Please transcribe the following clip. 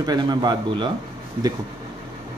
पहले मैं बात बोला, देखो।